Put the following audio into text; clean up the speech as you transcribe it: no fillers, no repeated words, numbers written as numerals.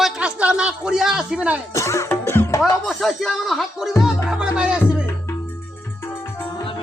ওই কাজটা না করিয়া আসিবে না। ওই অবশ্যই চিলামানো হাত করিবে, তারপরে বাইরে আসিবে।